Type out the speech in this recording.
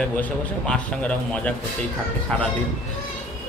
বসে বসে মার সঙ্গে এরকম মজা করতেই থাকে সারাদিন।